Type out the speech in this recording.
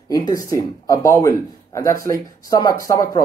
Intestine, a bowel, and that's like stomach.